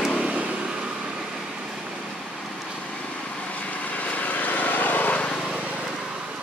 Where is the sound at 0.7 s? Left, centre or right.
Right.